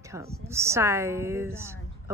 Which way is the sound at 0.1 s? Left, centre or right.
Centre.